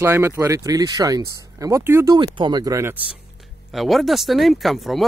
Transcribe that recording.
Climate where it really shines. And what do you do with pomegranates? Where does the name come from?